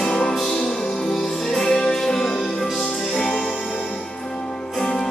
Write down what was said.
Closer with every step.